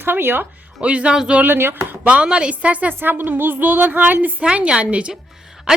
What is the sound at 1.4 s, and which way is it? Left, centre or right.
Speech, right.